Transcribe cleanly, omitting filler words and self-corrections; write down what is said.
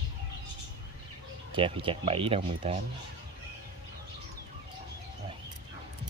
Chạc thì chạc 7 đâu 18. Rồi.